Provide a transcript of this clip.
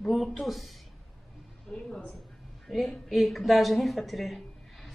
Bluetooth. Ndaje nkifatire.